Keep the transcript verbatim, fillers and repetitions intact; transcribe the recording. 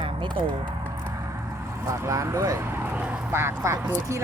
ไม่โต ฝากร้านด้วย ฝากฝากดูที่